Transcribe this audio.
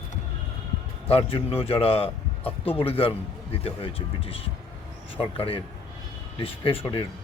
তার জন্য যারা আত্মবলিদান দিতে হয়েছে ব্রিটিশ সরকারের নিষ্পেষণের।